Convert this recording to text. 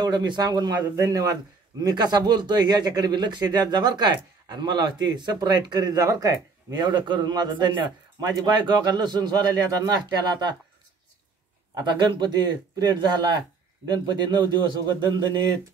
एवढं मी सांगून माझं धन्यवाद. मी कसा बोलतोय ह्याच्याकडे बी लक्ष द्या जा बरं काय, आणि मला ते सबस्क्राईब करीत जा बरं काय. मी एवढं करून माझं धन्यवाद. माझी बायको का लसूण सोडायली आता नाश्त्याला. आता आता गणपती पिरियड झाला, गणपती 9 दिवस उगं दणदणीत.